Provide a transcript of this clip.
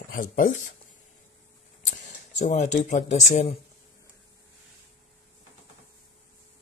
Has both. So when I do plug this in,